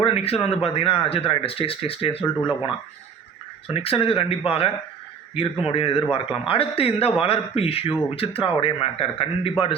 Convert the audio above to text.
கூட நிக்சன் வந்து பார்த்தீங்கன்னா விசித்ரா கிட்ட stay stay stay சொல்லிட்டு உள்ளே போனான். ஸோ நிக்சனுக்கு கண்டிப்பாக இருக்கும் அப்படின்னு எதிர்பார்க்கலாம். அடுத்து இந்த வளர்ப்பு இஷ்யூ, விசித்ராவுடைய மேட்டர் கண்டிப்பாக.